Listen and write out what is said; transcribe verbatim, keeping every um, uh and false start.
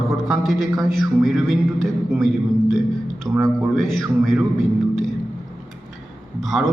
কর্কটক্রান্তি রেখায়, সুমেরু বিন্দুতে, কুমেরু বিন্দুতে। তোমরা করবে সুমেরু বিন্দুতে। ভারত।